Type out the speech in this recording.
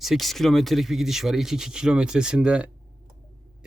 8 kilometrelik bir gidiş var. İlk 2 kilometresinde.